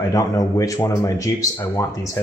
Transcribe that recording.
I don't know which one of my Jeeps I want these